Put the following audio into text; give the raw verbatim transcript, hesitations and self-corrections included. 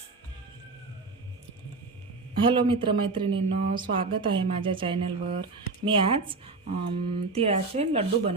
Hello मित्रमैत्रिणींनो, स्वागत आहे माझ्या चॅनलवर. मी आज तिळाचे लड्डू बनव.